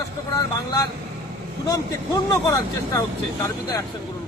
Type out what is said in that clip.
নষ্ট করার, বাংলার সুনামকে ক্ষুণ্ণ করার চেষ্টা হচ্ছে, তার বিরুদ্ধে অ্যাকশন গ্রহণ।